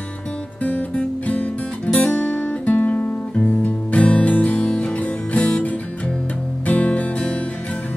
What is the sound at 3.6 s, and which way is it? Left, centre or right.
Music, left.